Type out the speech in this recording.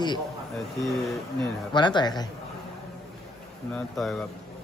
ที่ ที่นี่นะครับ วันนั้นต่อยกับใคร นั่นต่อยกับ